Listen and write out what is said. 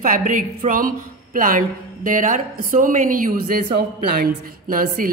Fabric from plant. There are so many uses of plants. Now see.